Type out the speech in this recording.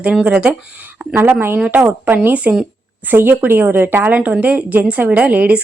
நல்லா மைன்யூட்டாக ஒர்க் பண்ணி செய்யக்கூடிய ஒரு டேலண்ட் வந்து ஜென்ஸை விட லேடிஸ்.